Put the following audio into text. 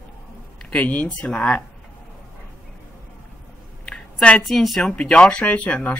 给引起来。在进行比较筛选的。